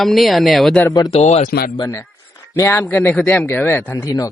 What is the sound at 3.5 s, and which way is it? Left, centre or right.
Speech, left.